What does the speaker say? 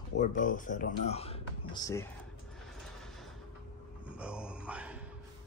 Or both, I don't know. We'll see. Boom.